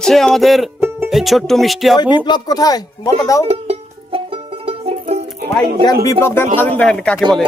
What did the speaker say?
আমাদের এই ছোট্ট মিষ্টি আপু। বিপ্লব কোথায়? বলটা দাও ভাই, দেন বিপ্লব, দেন ফাজিল, দেন কাকে বলে।